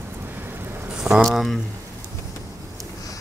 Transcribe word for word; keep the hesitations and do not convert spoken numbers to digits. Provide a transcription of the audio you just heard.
Um.